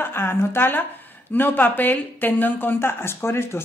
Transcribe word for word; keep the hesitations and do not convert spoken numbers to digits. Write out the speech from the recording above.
A anotala no papel tendo en conta as cores dos.